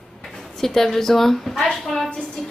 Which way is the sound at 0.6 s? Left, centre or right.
Centre.